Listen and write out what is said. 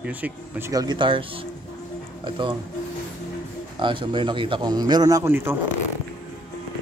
Music, musical guitars. Ito. So may nakita kong meron na ako nito.